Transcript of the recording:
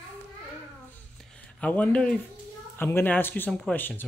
I wonder if I'm going to ask you some questions.